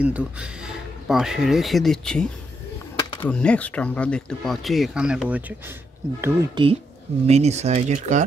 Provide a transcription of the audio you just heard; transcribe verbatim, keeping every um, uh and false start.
কিন্তু পাশে রেখে দিচ্ছি। তো নেক্সট আমরা দেখতে পাচ্ছি এখানে রয়েছে দুইটি মিনি সাইজের কার।